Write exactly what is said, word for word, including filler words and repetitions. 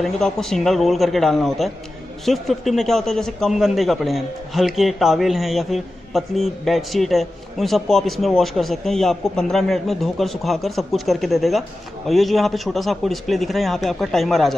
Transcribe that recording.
करेंगे तो आपको सिंगल रोल करके डालना होता है। स्विफ्ट फिफ्टी में क्या होता है, जैसे कम गंदे कपड़े हैं, हल्के टावेल हैं या फिर पतली बेडशीट है, उन सबको आप इसमें वॉश कर सकते हैं। ये आपको पंद्रह मिनट में धोकर सुखाकर सब कुछ करके दे देगा। और ये जो यहाँ पे छोटा सा आपको डिस्प्ले दिख रहा है, यहाँ पे आपका टाइमर आ जाता है।